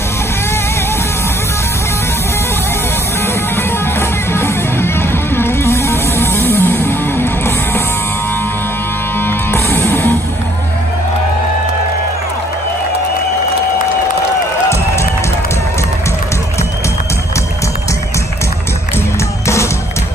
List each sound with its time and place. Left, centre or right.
4.3 s music: left
9.5 s music: left
19.4 s music: left